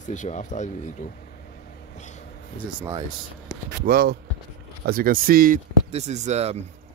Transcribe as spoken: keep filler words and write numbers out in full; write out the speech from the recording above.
Station after Ido. This is nice. Well, as you can see, this is um,